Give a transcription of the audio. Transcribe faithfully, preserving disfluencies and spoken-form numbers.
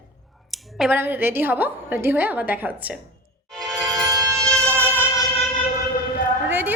এবার আমি রেডি হব, রেডি হয়ে আবার দেখা হচ্ছে। রেডি।